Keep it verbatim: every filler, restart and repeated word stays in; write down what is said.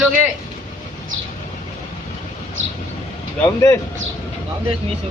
जाऊन दे. जाऊन दे मी.